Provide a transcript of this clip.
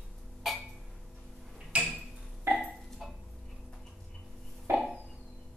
(no speech)